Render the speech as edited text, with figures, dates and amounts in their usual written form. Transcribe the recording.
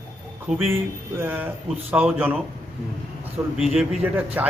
খুবই উৎসাহজনক। আসল বিজেপি যেটা চাই।